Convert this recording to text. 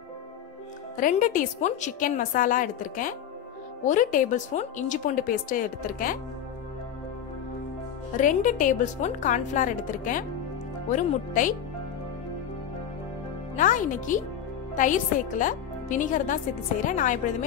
2 teaspoon chicken masala எடுத்திருக்கேன். 1 table spoon இஞ்சி பூண்டு பேஸ்ட்டு எடுத்திருக்கேன். 2 table spoon cornflour எடுத்திருக்கேன். ஒரு முட்டை. நான் இன்னைக்கு தயிர் சேர்க்கல, வினிகர் தான் சேர்த்து செய்கிறேன். நான் எப்பொழுதுமே